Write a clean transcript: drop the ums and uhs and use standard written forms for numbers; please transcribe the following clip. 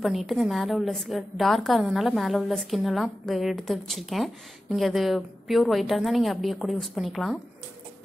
பண்ணிவிட்டு இந்த மேலே உள்ள டார்க்காக இருந்ததுனால மேலே உள்ள ஸ்கின்னெல்லாம் எடுத்து வச்சுருக்கேன். நீங்கள் அது பியூர் ஒயிட்டாக இருந்தால் நீங்கள் அப்படியே கூட யூஸ் பண்ணிக்கலாம்.